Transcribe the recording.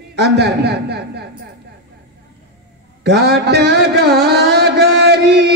अंदर घाट घाघरी।